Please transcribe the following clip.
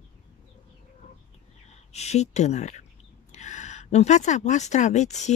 Și tânăr. În fața voastră aveți